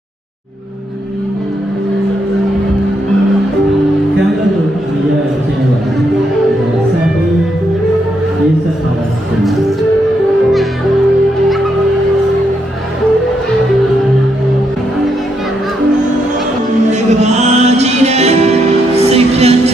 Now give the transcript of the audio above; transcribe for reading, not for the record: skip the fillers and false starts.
ကမ်းလို့ရဲ့အချင်းပါစံပြီးရေးဆက်ထားတဲ့သီချင်းပါ။